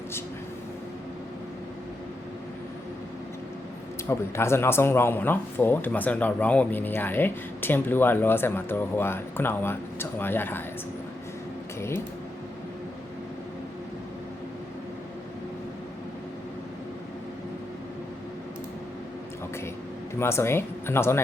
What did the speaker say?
ဟုတ်ပြီဒါဆိုနောက်ဆုံး round ပေါ့နော်4ဒီမှာဆိုတော့ round ကိုမြင်နေရတယ်။ Team blue ကလောဆယ်မှာတော့ဟိုကခုနကဟိုရထားရဲဆိုပြီး Okay ဒီမှာဆိုရင်အနောက်ဆုံး။